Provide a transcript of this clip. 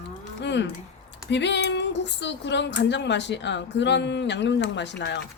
비빔국수 그런 간장 맛이, 그런 양념장 맛이 나요.